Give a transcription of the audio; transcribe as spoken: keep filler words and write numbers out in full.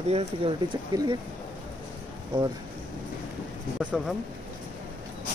दिया है security check के लिए और बस अब हम।